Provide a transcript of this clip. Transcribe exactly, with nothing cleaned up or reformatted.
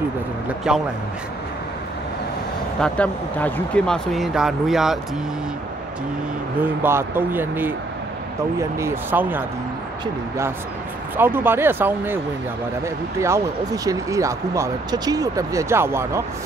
ပဲကျွန်တော်လက်ပြောင်းလိုက်အောင်ဒါတက်ဒါ U K မှာဆိုရင်ဒါနွေရာဒီဒီနိုဝင်ဘာသုံးရက်နေ့သုံးရက်နေ့ဆောင်းရာသီဖြစ်နေဗျာ။အောက်တိုဘာတည်းဆောင်းနေဝင်ကြပါ။ဒါပေမဲ့အခုတရားဝင် officially အေးတာအခုမှပဲချက်ချင်းရုပ်တက်ပြကြသွားနော်။